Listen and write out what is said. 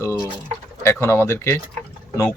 তো এখন আমাদেরকে নৌকা।